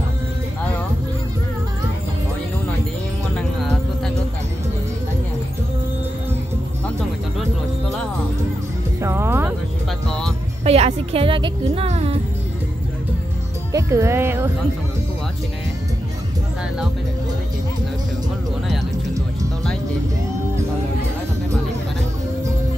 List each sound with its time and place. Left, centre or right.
3.3 s music: centre
9.0 s music: centre
10.0 s music: centre
10.6 s music: right
13.7 s speech: centre